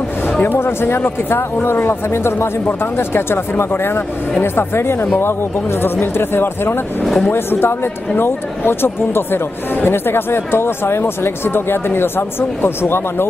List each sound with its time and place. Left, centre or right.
0.6 s speech: left
7.0 s speech: centre
7.3 s speech: left